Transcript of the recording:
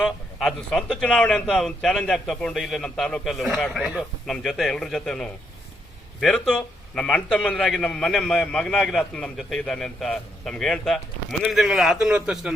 ಅದು ಸ್ವಂತ ಚುನಾವಣೆ ಅಂತ ಒಂದು ಚಾಲೆಂಜ್ ಆಗಿ ತಗೊಂಡು ಇಲ್ಲಿ ನಮ್ಮ ತಾಲೂಕಲ್ಲಿ ಓಡಾಡ್ಕೊಂಡು ನಮ್ಮ ಜೊತೆ ಎಲ್ಲರ ಜೊತೆನೂ ಬೆರೆತು ನಮ್ಮ ಅಣ್ಣ ತಮ್ಮಂದ್ರಾಗಿ, ನಮ್ಮ ಮನೆ ಮಗನಾಗಿ ಆತನ ನಮ್ಮ ಜೊತೆ ಇದ್ದಾನೆ ಅಂತ ನಮ್ಗೆ ಹೇಳ್ತಾ, ಮುಂದಿನ ದಿನಗಳಲ್ಲಿ ಆತನ ತಕ್ಷಣ.